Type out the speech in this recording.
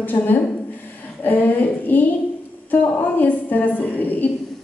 Zobaczymy. I to on jest teraz i